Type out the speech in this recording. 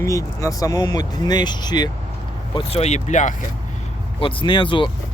Мідь на самому днищі оцієї бляхи. От знизу.